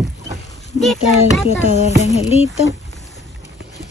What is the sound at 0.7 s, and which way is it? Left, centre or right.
Speech, centre.